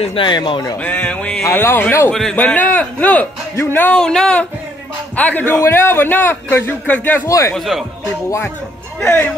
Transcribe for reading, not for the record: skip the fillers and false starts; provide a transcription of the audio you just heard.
His name on there. Man, we ain't How long? No, but now, look, you know now, I can do whatever now, cause guess what? What's up? People watching. Yeah,